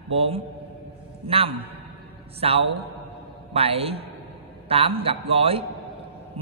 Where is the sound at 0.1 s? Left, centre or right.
Right.